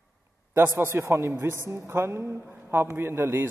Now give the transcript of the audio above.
Das, was wir von ihm wissen können, haben wir in der Lesung.